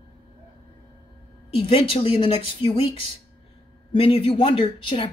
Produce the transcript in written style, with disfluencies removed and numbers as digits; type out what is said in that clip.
Eventually, in the next few weeks, many of you wonder, should I